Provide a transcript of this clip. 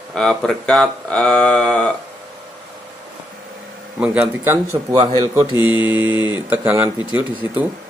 Berkat menggantikan sebuah elko di tegangan video di situ.